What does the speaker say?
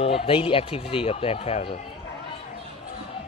Daily activity of the emperor.